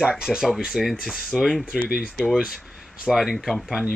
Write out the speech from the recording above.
Access obviously into the saloon through these doors, sliding companion.